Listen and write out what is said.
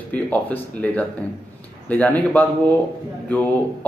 Office ले जाते हैं। ले जाने के बाद वो जो